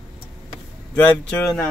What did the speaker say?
Drive-thru na.